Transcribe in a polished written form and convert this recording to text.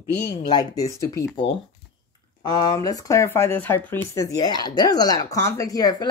Being like this to people. Let's clarify this High Priestess. Yeah, there's a lot of conflict here. I feel